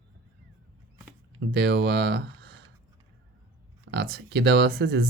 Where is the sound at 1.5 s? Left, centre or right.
Right.